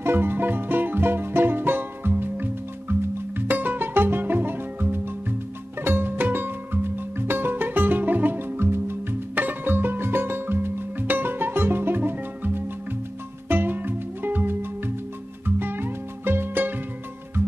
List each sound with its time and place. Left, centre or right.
0.0 s music: right